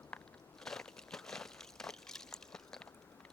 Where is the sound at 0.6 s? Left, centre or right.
Centre.